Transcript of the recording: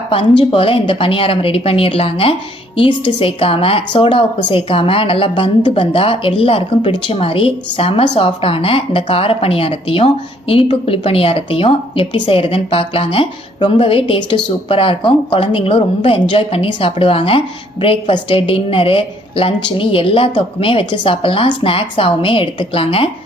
பஞ்சு போல் இந்த பணியாரம் ரெடி பண்ணிடலாங்க. ஈஸ்ட்டு சேர்க்காம, சோடா உப்பு சேர்க்காம நல்லா பந்து பந்தாக எல்லாருக்கும் பிடிச்ச மாதிரி செம சாஃப்டான இந்த கார பணியாரத்தையும் இனிப்பு புளி பணியாரத்தையும் எப்படி செய்கிறதுன்னு பார்க்கலாங்க. ரொம்பவே டேஸ்ட்டு சூப்பராக இருக்கும். குழந்தைங்களும் ரொம்ப என்ஜாய் பண்ணி சாப்பிடுவாங்க. பிரேக்ஃபாஸ்ட்டு, டின்னரு, லஞ்சுன்னு எல்லாத்துக்குமே வச்சு சாப்பிட்லாம். ஸ்நாக்ஸாகவுமே எடுத்துக்கலாங்க.